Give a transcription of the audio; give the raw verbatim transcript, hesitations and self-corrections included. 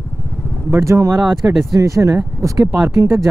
But जो हमारा आज का डेस्टिनेशन है उसके पार्किंग तक।